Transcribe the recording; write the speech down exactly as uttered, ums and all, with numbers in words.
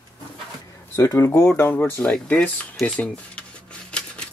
So it will go downwards like this, facing.